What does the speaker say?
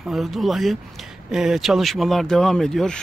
dolayı çalışmalar devam ediyor.